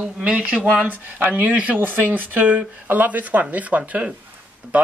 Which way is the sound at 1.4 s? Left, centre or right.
Right.